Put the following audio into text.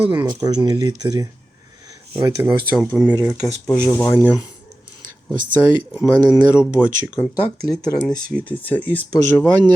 На кожній літері. Давайте на ось цьому поміряю, яке споживання. Ось цей у мене неробочий контакт, літера не світиться. І споживання.